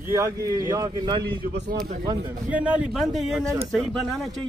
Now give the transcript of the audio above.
ये आगे यहाँ की नाली जो बस वहाँ तक बंद है ना? ये नाली बंद है, ये नाली सही बनाना चाहिए।